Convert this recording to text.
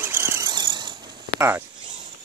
Tak.